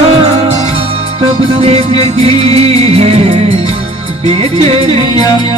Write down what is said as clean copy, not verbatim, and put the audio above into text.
तब से जगी है बेचैनियाँ।